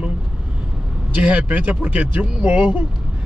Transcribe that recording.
De repente é porque tinha um morro.